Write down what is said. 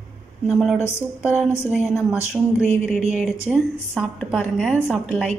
நம்மளோட சூப்பரான சுவையான mushroom gravy ready ஆகிடுச்சு. சாப்பிட்டு பாருங்கள். சாப்பிட்டு லைக்.